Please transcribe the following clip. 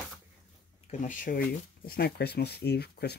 Gonna show you. It's not Christmas Eve, Christmas.